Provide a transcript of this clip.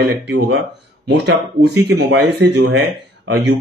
Active होगा, most आप उसी के मोबाइल से जो है।